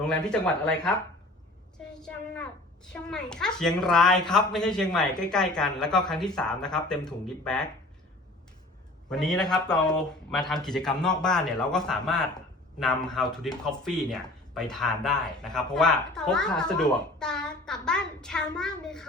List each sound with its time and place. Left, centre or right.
0.0 s a woman's voice: centre
2.0 s a woman's voice: centre
9.0 s a woman's voice: centre